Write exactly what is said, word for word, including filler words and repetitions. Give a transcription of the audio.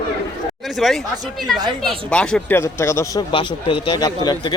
ভাই বাষট্টি হাজার টাকা দর্শক, বাষট্টি হাজার টাকা গাবতলী হাট থেকে।